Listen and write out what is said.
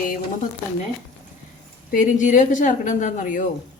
വേവുമ്പോൾ തന്നെ പെരുംജീരകമൊക്കെ ചേർക്കണത് എന്താണെന്നറിയോ?